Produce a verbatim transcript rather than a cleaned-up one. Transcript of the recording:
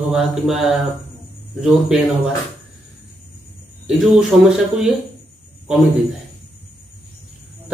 ହେବା କିମ୍ବା ଜୋର ପେନ୍ ହେବା, ଏ ଯେଉଁ ସମସ୍ୟାକୁ ଇଏ କମେଇ ଦେଇଥାଏ।